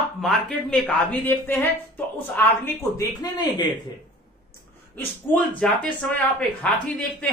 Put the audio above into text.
Market में एक आदमी देखते हैं तो उस आदमी को देखने नहीं गए थे। स्कूल जाते समय आप एक हाथी देखते।